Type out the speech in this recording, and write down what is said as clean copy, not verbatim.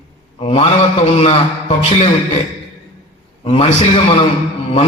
మానవత్వం ఉన్న పక్షులే ఉంటే మనుషులుగా మనం.